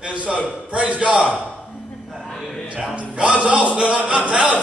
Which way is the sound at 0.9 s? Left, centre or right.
Right.